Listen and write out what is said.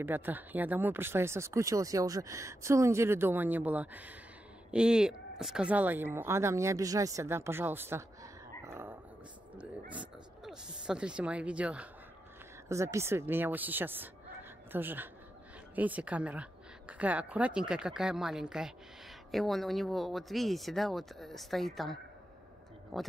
Ребята, я домой пришла, я соскучилась, я уже целую неделю дома не была. И сказала ему: Адам, не обижайся, да, пожалуйста. Смотрите мое видео, записывает меня вот сейчас тоже. Видите, камера какая аккуратненькая, какая маленькая. И вон у него, вот видите, да, вот стоит там. Вот.